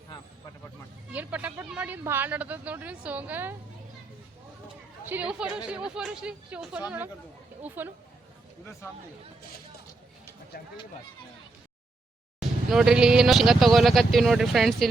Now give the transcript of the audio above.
ಹಾಂ, ಪಟ ಪಟ್ ಮಾಡಿ. ಏನ್ ಪಟ ಪಟ್ ಮಾಡಿ? ಭಾಳ ನಡ್ದದ ನೋಡ್ರಿ ಸೋಂಗ. ಶ್ರೀ ಉಫನು, ಶ್ರೀ ಉಫನು, ಶ್ರೀ ಶ್ರೀ ಉಫನು ನೋಡ, ಉಫನು. ನೋಡ್ರಿ, ಇಲ್ಲಿ ಏನೋ ಶೇಂಗಾ ತಗೋಲಕತ್ತೀವಿ ನೋಡ್ರಿ ಫ್ರೆಂಡ್ಸ್.